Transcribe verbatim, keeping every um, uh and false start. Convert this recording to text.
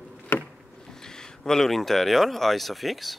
Velour interior, Isofix.